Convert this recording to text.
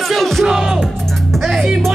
Seu show! Ei!